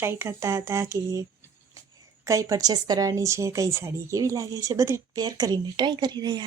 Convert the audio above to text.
Try કરતા હતા કે કઈ પરચેસ કરવાની છે, કઈ સાડી કેવી લાગે છે, બધી પેર કરીને ટ્રાય કરી રહ્યા.